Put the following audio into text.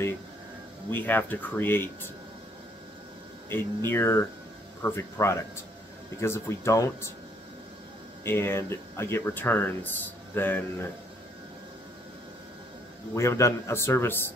We have to create a near perfect product, because if we don't and I get returns, then we haven't done a service.